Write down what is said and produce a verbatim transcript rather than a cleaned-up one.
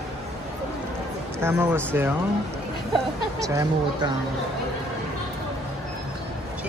다 먹었어요. 잘 먹었다.